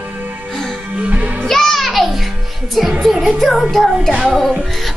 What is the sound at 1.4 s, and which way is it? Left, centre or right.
Music, centre.